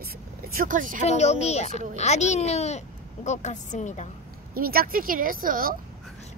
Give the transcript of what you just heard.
수컷을 잡아먹는 전 여기 것으로 알이 있는 것 같습니다. 이미 짝짓기를 했어요.